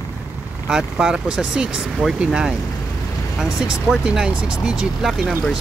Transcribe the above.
At para po sa 649. Ang 649 6-digit lucky numbers.